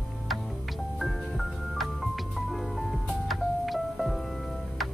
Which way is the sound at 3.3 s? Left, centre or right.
Centre.